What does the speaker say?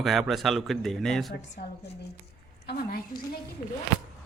આપણે ચાલુ કરી દઈએ નહીં? ફટાફટ ચાલુ કરી દઈએ. આમાં નાખ્યું છે ને કેટલું જો.